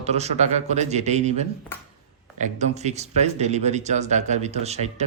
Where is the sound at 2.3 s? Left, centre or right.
Right.